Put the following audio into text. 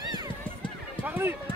Charlie.